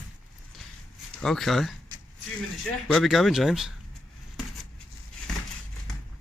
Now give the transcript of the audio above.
Okay. 2 minutes, yeah? Where are we going, James?